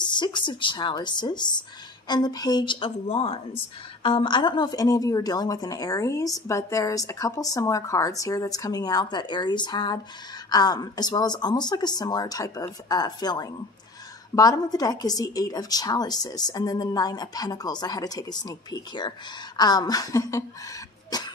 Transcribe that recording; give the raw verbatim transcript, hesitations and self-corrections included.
Six of Chalices, and the Page of Wands. Um, I don't know if any of you are dealing with an Aries, but there's a couple similar cards here that's coming out that Aries had, um, as well as almost like a similar type of uh, feeling. Bottom of the deck is the Eight of Chalices, and then the Nine of Pentacles. I had to take a sneak peek here. Um,